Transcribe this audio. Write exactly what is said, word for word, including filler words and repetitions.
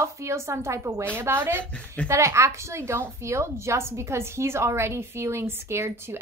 I'll feel some type of way about it that I actually don't feel just because he's already feeling scared to